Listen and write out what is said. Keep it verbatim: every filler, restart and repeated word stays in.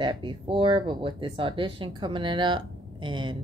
That before, but with this audition coming it up and